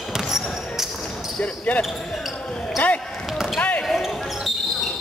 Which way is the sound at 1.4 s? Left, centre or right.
Left.